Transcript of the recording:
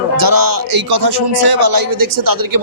যারা এই কথা শুনছে বা লাইভে দেখছে তাদেরকে।